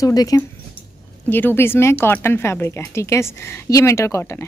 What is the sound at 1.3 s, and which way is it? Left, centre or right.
A woman's voice, left.